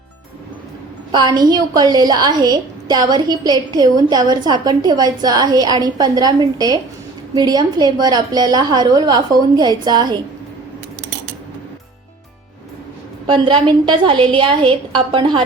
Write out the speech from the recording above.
पाणीही उकळलेलं आहे. त्यावर ही प्लेट ठेवून त्यावर झाकण ठेवायचं आहे आणि 15 मिनिटे मीडियम फ्लेमवर आपल्याला हा रोल वाफवून घ्यायचा आहे. 15 मिनिटं झालेली आहेत. आपण हा